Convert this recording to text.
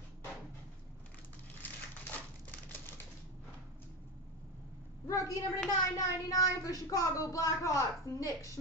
Rookie number 999 for Chicago Blackhawks, Nick